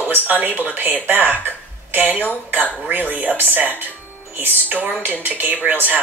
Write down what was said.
Was unable to pay it back, Daniel got really upset. He stormed into Gabriel's house.